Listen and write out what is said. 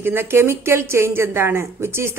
Chemical change എന്താണ്? Which is